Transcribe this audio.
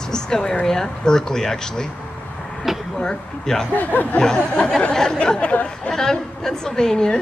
Francisco area. Berkeley, actually. That would work. Yeah. And I'm Pennsylvania.